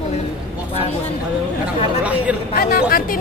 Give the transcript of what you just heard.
Anak arti.